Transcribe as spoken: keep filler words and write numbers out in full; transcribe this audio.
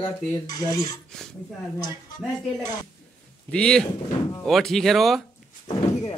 तेल दी मैं तेल लगा दी और ठीक है रो। ठीक है।